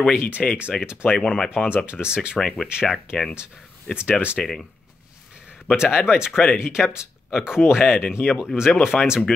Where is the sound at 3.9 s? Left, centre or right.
Right.